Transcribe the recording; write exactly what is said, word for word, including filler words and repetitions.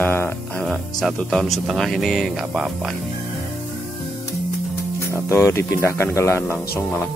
satu tahun setengah ini nggak apa-apa ini. Atau dipindahkan ke lahan langsung malah.